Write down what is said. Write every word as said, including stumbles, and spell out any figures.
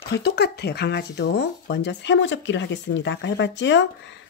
거의 똑같아요. 강아지도 먼저 세모 접기를 하겠습니다. 아까 해봤지요?